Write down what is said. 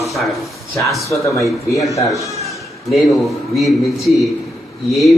శాశ్వత మైత్రి అంటారు. నేను వీరి నుంచి ఏమి